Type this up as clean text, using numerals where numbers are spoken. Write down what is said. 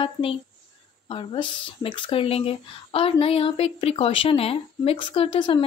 नहीं, और बस मिक्स कर लेंगे। और ना यहाँ पे एक प्रिकॉशन है, मिक्स करते समय।